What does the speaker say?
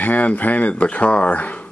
Hand painted the car.